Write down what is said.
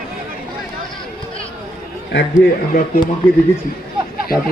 একঘেয়ে আমরা ক্রোমাকে দেখেছি, তারপর।